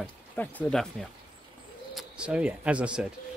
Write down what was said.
Back to the Daphnia. So yeah, as I said,